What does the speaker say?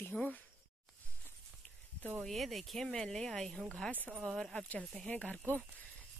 हूँ। तो ये देखिए मैं ले आई हूँ घास और अब चलते हैं घर को।